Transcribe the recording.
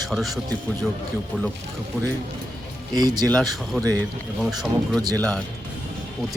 সরস্বতী পুজোকে উপলক্ষ করে এই জেলা শহরের এবং সমগ্র জেলার অতি